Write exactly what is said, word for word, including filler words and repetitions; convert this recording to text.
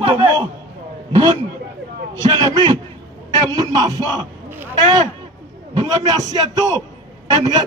Beaumont, moun Jérémie et moun Mafran. Et nous remercions tout. Et nous.